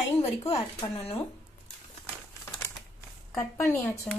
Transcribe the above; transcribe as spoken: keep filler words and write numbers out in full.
Line வரைக்கும் add பண்ணணும். Cut பண்ணியாச்சுங்க.